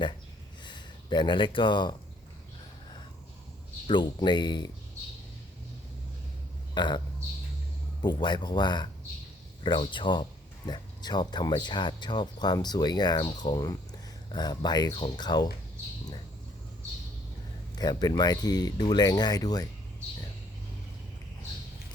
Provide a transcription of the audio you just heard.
นะ แต่นาเล็กก็ ปลูกใน ปลูกไว้เพราะว่า เราชอบนะชอบธรรมชาติชอบความสวยงามของ ใบของเขา นะ แถมเป็นไม้ที่ดูแลง่ายด้วยนะ